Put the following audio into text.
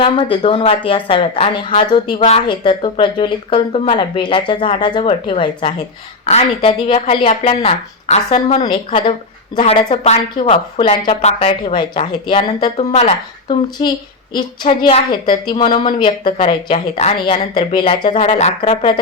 दिव्यामध्ये दोन वाती असाव्यात आणि हा जो दिवा आहे तर तो प्रज्वलित करून तुम्हाला बेलाच्या झाडाजवळ ठेवायचा आहे आणि त्या दिव्याखाली आपल्याला आसन म्हणून एखादं झाडाचं पान किंवा फुलांच्या पाकळ्या ठेवायच्या आहेत. यानंतर तुम्हाला तुमची इच्छा जी आहे तर ती मनोमन व्यक्त करायची आहे आणि यानंतर बेलाच्या झाडाला 11.